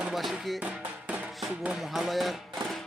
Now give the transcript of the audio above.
বাসীকে শুভ মহালয়ার।